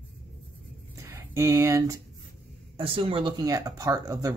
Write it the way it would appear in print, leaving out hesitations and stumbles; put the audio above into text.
And assume we're looking at a part of the